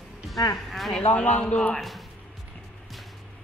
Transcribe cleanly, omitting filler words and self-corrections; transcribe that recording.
อ่ะไหนลองดู ก่อน